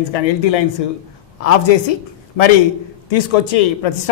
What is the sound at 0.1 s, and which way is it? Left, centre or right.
Speech, left.